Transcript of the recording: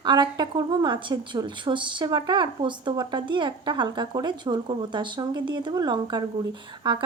আর একটা করব মাছের ঝোল, সর্ষে বাটা আর পোস্ত বাটা দিয়ে একটা হালকা করে ঝোল করব, তার সঙ্গে দিয়ে দেবো লঙ্কার গুঁড়ি।